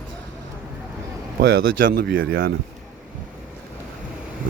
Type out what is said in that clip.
Bayağı da canlı bir yer yani.